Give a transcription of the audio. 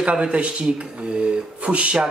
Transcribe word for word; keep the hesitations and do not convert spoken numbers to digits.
Ciekawy teścik, yy, fusiak.